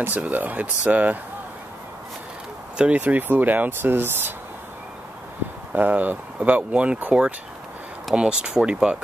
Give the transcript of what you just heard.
Expensive though. It's 33 fluid ounces, about 1 quart, almost 40 bucks.